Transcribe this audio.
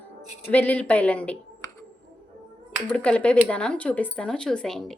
వెల్లుల్లిపాయలండి. ఇప్పుడు కలిపే విధానం చూపిస్తాను, చూసేయండి.